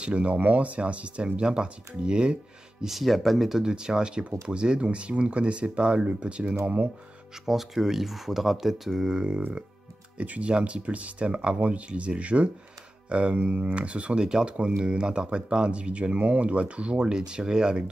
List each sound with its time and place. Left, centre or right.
0.0 s speech: right
0.4 s speech: right
2.8 s speech: centre
3.6 s speech: centre; by 6.9 s right
7.4 s speech: centre
9.1 s speech: right
10.1 s speech: right; by 17.8 s centre